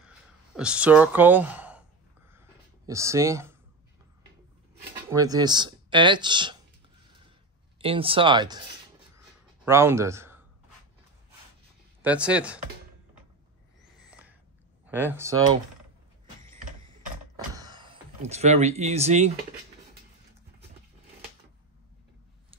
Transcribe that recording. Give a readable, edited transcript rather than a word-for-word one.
A circle, you see, with this edge inside, rounded. That's it. Yeah, so it's very easy.